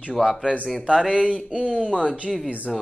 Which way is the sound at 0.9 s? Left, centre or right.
Centre.